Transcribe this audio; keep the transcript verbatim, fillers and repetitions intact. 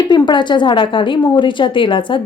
पिंपळाच्या झाडाखाली मोहरीच्या तेलाचा.